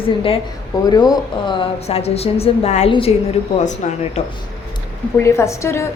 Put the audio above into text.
ഓരോ സജഷൻസും വാല്യൂ ചെയ്യുന്നൊരു പേഴ്സണാണ് കേട്ടോ. പുള്ളി ഫസ്റ്റ് ഒരു.